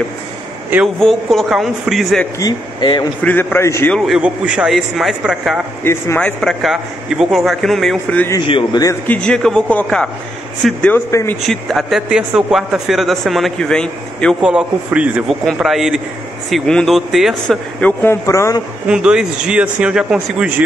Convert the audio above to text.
Eu vou colocar um freezer aqui, um freezer para gelo. Eu vou puxar esse mais pra cá, esse mais pra cá e vou colocar aqui no meio um freezer de gelo, beleza? Que dia que eu vou colocar? Se Deus permitir, até terça ou quarta-feira da semana que vem eu coloco o freezer. Eu vou comprar ele segunda ou terça. Eu comprando, com 2 dias assim eu já consigo gelo.